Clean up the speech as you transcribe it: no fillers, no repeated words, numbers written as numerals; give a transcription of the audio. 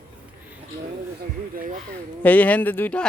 এই হেন্দে দুইটা।